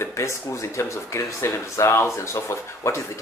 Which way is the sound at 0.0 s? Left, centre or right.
Left.